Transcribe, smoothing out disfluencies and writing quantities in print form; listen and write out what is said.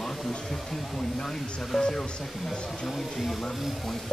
Marcus 15.970 seconds, Joey G 11.